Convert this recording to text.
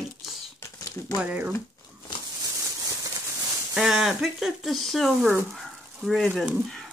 Whatever. I picked up the silver ribbon.